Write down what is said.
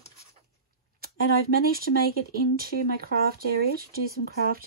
And I've managed to make it into my craft area to do some craft.